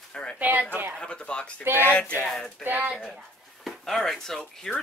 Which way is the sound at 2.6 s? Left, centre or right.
Right.